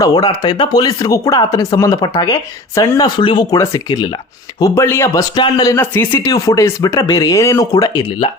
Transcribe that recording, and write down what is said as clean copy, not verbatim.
ಓಡಾಡ್ತಾ ಇದ್ದ. ಪೊಲೀಸರಿಗೂ ಕೂಡ ಆತನಿಗೆ ಸಂಬಂಧಪಟ್ಟ ಹಾಗೆ ಸಣ್ಣ ಸುಳಿವು ಕೂಡ ಸಿಕ್ಕಿರಲಿಲ್ಲ. ಹುಬ್ಬಳ್ಳಿಯ ಬಸ್ ಸ್ಟ್ಯಾಂಡ್ನಲ್ಲಿನ CCTV footage ಬಿಟ್ಟರೆ ಬೇರೆ ಏನೇನೂ ಕೂಡ ಇರಲಿಲ್ಲ.